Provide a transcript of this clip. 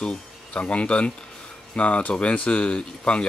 闪光灯，那左边是放。